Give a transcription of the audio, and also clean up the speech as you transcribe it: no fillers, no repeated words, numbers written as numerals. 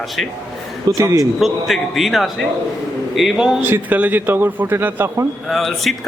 আসে। প্রতিদিন? প্রত্যেক দিন আসে। এবং শীতকালে যে টগর ফোটে না তখন? শীতকাল।